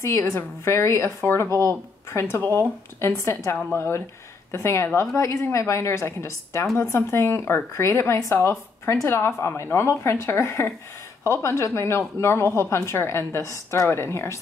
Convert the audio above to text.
It was a very affordable, printable, instant download. The thing I love about using MyBinder is I can just download something or create it myself, print it off on my normal printer, hole punch with my normal hole puncher, and just throw it in here.